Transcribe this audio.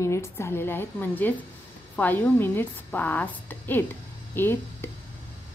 Minutes झालेले आहेत, म्हणजेच 5 minutes past 8, 8.